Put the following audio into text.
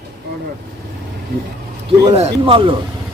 কি বলে মারলো।